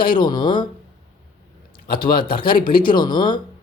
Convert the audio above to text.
ಇರೋನು ಅಥವಾ ತರಕಾರಿ ಬೆಳೀತಿರೋನು.